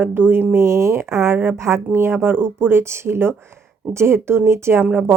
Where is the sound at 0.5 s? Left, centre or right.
Right.